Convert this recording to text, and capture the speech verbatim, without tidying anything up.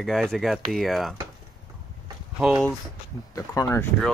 Guys, I got the uh, holes, the corners drilled.